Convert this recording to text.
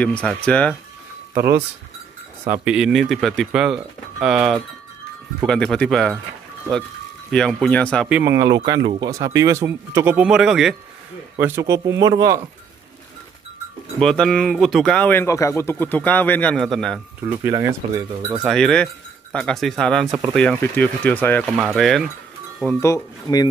Diam saja. Terus sapi ini tiba-tiba, bukan tiba-tiba, yang punya sapi mengeluhkan, "Lho, kok sapi wes cukup umur ya kok nggih? Wes cukup umur kok mboten kudu kawin, kok gak kudu-kudu kawin," kan ngoten. Nah, dulu bilangnya seperti itu. Terus akhirnya tak kasih saran seperti yang video-video saya kemarin untuk minta.